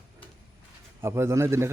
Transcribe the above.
അപ്പോൾ ഇതാണ് ഇതിന്റെ.